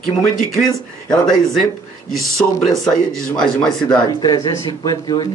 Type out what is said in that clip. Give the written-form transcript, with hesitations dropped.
Que em momento de crise ela dá exemplo de sobressair as demais cidades. E 358.